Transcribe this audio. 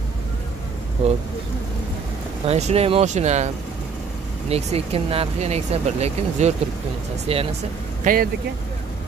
Xo'p. Mana shunday mashina. Nexia 2 narxi Nexia 1, lekin zo'r turibdi состояние si. Qayerdiki?